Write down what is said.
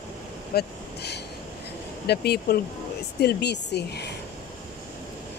But the people still busy.